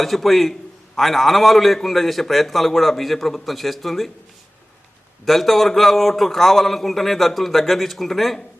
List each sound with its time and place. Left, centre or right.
0.0 s a man's voice: centre
5.2 s a man's voice: centre